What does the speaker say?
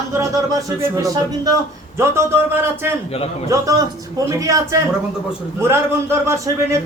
দরবার শরীফের বিশ্বাসবৃন্দ, যত দরবার আছেন, যত কমিটি আছেন, মুড়ারবন্দ দরবার শরীফের।